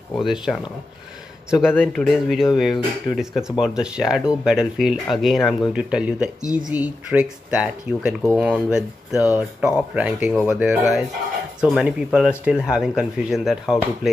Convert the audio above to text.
For this channel. So guys, in today's video we are going to discuss about the Shadow Battlefield. Again, I'm going to tell you the easy tricks that you can go on with the top ranking over there, guys. So many people are still having confusion that how to play.